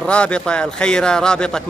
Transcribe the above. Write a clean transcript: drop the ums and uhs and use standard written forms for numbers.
الرابطة الخيرة، رابطة.